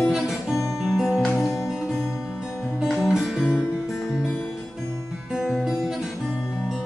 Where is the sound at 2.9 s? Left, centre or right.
Centre.